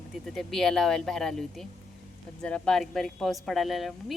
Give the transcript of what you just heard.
तिथं त्या बिया लावायला बाहेर आली होती, पण जरा बारीक बारीक पाऊस पडायला लागला म्हणून मी.